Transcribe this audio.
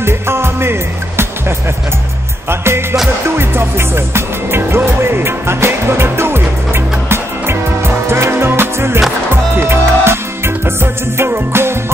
The army. I ain't gonna do it, officer. No way, I ain't gonna do it. Turn out your left pocket. I'm searching for a comb.